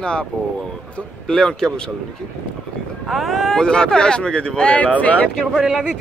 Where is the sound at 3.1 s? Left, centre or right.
Centre.